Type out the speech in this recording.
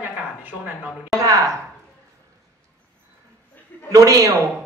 รยากาศในช่วงนั้นเนาะนุนิวค่ะ นูนิว